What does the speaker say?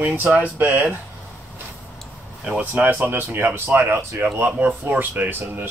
Queen size bed. And what's nice on this one, you have a slide out, so you have a lot more floor space in this